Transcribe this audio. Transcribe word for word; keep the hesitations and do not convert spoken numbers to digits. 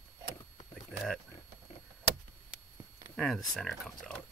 Like that. And the center comes out.